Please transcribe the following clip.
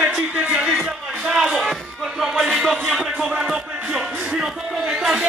Chiste de Alicia Machado. Nuestro abuelito siempre cobrando pensión y nosotros detrás de